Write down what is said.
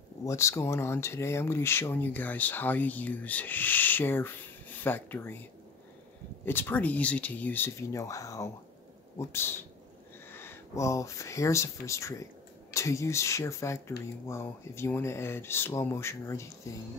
What's going on today? I'm going to be showing you guys how you use SHAREfactory. It's pretty easy to use if you know how. Whoops. Well, here's the first trick. To use SHAREfactory, well, if you want to add slow motion or anything,